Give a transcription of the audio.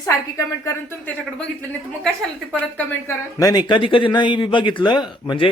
सारखी कमेंट करून तुम्ही त्याच्याकडे बघितलं नाही तर मग कशाला ते परत कमेंट करत? नाही नाही, कधी कधी नाही बी बघितलं म्हणजे.